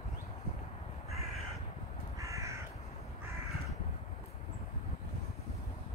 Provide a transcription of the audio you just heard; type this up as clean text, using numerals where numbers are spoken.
(no speech)